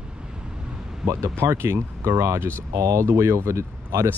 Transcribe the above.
But the parking garage is all the way over the other